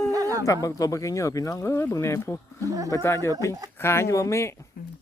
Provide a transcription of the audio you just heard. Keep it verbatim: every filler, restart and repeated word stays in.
ตำบักตัวบักเยอะพี่น้องเอ้ยเบิ่งแน่ผู้ไปตาเยอะปิ้งขายอยู่บ่แม่